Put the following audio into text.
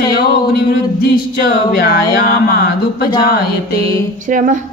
क्षयोऽग्निवृद्धिश्च व्यायामादुपजायते। श्रमः।